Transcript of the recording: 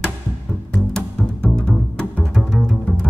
(no speech)